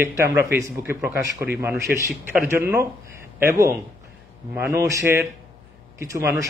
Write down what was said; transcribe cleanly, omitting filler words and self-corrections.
একটা আমরা ফেসবুকে প্রকাশ করি মানুষের শিক্ষার জন্য এবং মানুষের কিছু মানুষ।